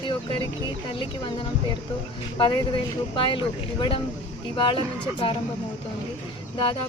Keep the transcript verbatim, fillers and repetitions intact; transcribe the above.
ప్రతి ఒక్కరికి తల్లికి వందనం పేరుతో పదహైదు వేల రూపాయలు ఇవ్వడం ఇవాళ నుంచి ప్రారంభమవుతోంది. దాదాపు.